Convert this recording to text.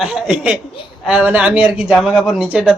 মানে আমি আর কি জামা কাপড় নিচেটা।